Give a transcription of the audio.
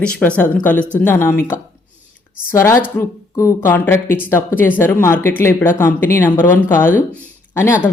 జగదీష్ ప్రసాద్ను కలుస్తుంది అనామిక. స్వరాజ్ గ్రూప్కు కాంట్రాక్ట్ ఇచ్చి తప్పు చేశారు, మార్కెట్లో ఇప్పుడు ఆ కంపెనీ నెంబర్ 1 కాదు అని అతడు.